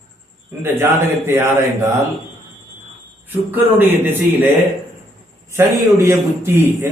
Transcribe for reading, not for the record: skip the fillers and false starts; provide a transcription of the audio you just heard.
இந்த ஜாதகத்தை ஆராய்ந்தால் சுக்கிரனுடைய திசையிலே சனியுடைய புத்தி.